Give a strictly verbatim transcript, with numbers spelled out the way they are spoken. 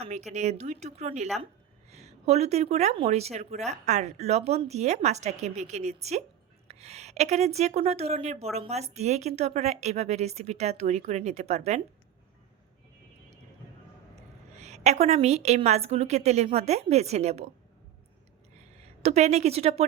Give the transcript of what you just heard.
আমি এখানে দুই টুকরো নিলাম। হলুদের গুঁড়া, মরিচের গুঁড়া আর লবণ দিয়ে মাছটাকে মেখে নিচ্ছি। এখানে যে কোনো ধরনের বড় মাছ দিয়ে কিন্তু আপনারা এভাবে রেসিপিটা তৈরি করে নিতে পারবেন। এখন আমি এই মাছগুলোকে তেলের মধ্যে ভেজে নেব। তো প্যানে কিছুটা।